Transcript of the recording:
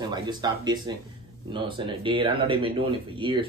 Like, just stop dissing, you know what I'm saying, they're dead. I know they've been doing it for years.